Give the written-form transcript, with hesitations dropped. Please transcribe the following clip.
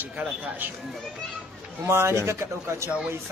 Shekara ta 27. Kuma ni kaka ɗauka cewa wai.